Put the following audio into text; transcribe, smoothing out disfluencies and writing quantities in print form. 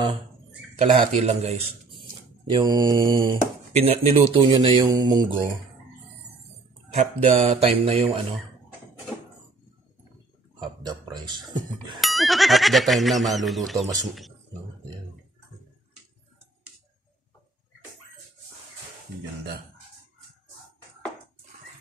Kalahati lang guys. Yung niluto nyo na yung munggo, half the time na yung ano, half the price. Half the time na maluluto mas, no, ayan. Ganda.